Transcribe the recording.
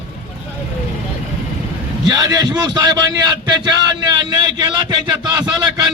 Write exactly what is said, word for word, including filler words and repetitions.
ज्या देशमुख साहेबांनी अत्याचार आणि अन्याय केला, त्यांच्या तासाला कान.